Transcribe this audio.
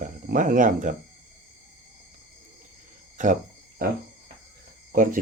มางามครับ ครับ เอา ก่อนสิ